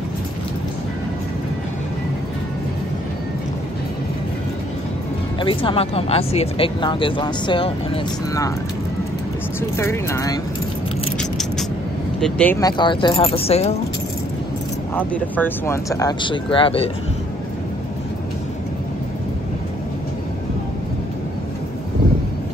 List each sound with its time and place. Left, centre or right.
5.4 s speech: centre
9.6 s speech: centre
11.1 s mechanisms: centre
12.2 s speech: centre; by 13.7 s left
15.0 s speech: centre